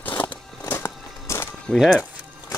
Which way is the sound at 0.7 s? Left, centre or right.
Left.